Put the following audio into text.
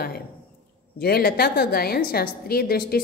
है। जयलता का गायन शास्त्रीय दृष्टि।